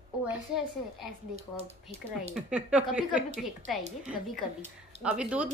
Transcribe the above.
वो ऐसे ऐसे ऐसे देखो, अब फेंक रहा है ये। कभी कभी फेंकता है ये, कभी कभी। अभी दूध।